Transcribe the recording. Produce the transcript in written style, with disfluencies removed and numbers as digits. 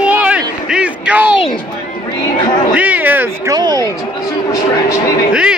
Boy, he's gold! He is gold! He